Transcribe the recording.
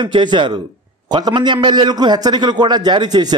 చేశారు. కొంతమంది ఎమ్మెల్యేలకు హెచ్చరికలు కూడా జారీ చేశారు.